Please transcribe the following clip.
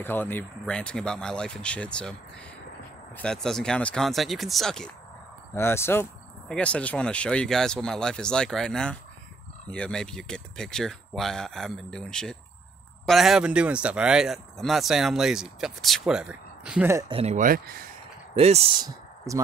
They call it me ranting about my life and shit, so if that doesn't count as content, you can suck it. So, I guess I just want to show you guys what my life is like right now. Yeah, maybe you get the picture why I haven't been doing shit. But I have been doing stuff, alright? I'm not saying I'm lazy. Whatever. Anyway, this is my